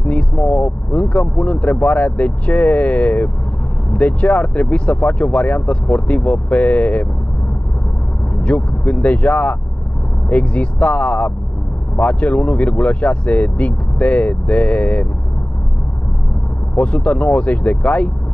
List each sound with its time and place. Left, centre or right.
0.0 s speech: left
8.4 s speech: left
16.7 s speech: left